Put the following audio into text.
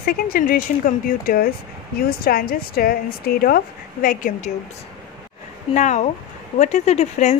Second generation computers use transistor instead of vacuum tubes. Now, what is the difference